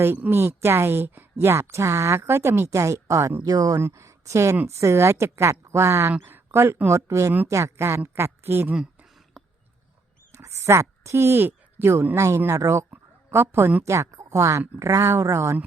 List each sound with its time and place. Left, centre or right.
0.3 s a woman's voice: right
3.4 s speech: right
3.8 s a woman's voice: right
8.7 s a sound: centre
10.3 s a sound: right
12.1 s a woman's voice: right